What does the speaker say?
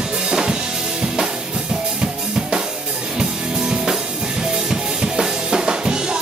(no speech)